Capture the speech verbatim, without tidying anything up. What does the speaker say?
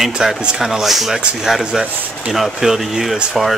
Type is kind of like Lexi. How does that, you know, appeal to you as far